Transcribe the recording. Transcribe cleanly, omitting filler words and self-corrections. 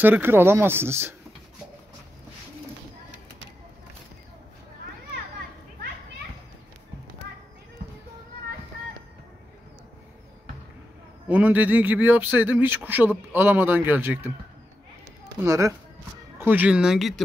Sarı kır alamazsınız. Onun dediği gibi yapsaydım hiç kuş alıp alamadan gelecektim. Bunları Kocaeli'nden gittim.